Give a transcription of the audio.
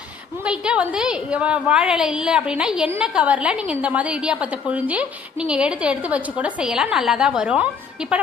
உங்கள்கிட்ட வந்து வாழை இலை இல்லை அப்படின்னா எண்ணெய் கவரில் நீங்கள் இந்த மாதிரி இடியாப்பத்தை புழிஞ்சு நீங்கள் எடுத்து எடுத்து வச்சு கூட செய்யலாம், நல்லா தான் வரும். இப்போ.